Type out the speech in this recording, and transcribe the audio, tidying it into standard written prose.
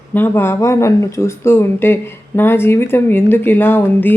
నా బాబా నన్ను చూస్తూ ఉంటే నా జీవితం ఎందుకు ఇలా ఉంది?